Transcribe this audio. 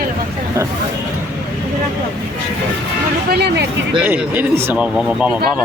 এই এটা দিস না বাবা বাবা বাবা বাবা।